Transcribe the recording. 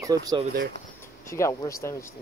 Clips over there. She got worse damage than